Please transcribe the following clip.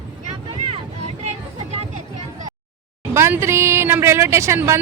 ಬಂತ್ರಿ ನಮ್ railway station.